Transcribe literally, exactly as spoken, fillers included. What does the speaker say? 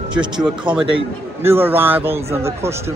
just to accommodate new arrivals and the customs.